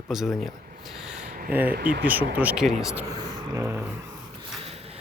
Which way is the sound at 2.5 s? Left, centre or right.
Centre.